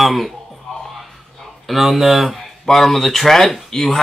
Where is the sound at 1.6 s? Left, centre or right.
Centre.